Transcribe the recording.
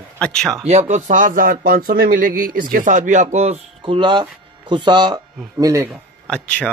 अच्छा, ये आपको 7,500 में मिलेगी। इसके साथ भी आपको खुला खुसा मिलेगा। अच्छा।